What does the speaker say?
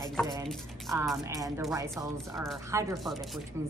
Eggs in, and the rice hulls are hydrophobic, which means